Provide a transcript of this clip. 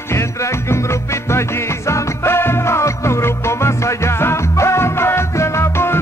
Mientras que un grupito allí, San Pedro, otro grupo más allá, San Pedro.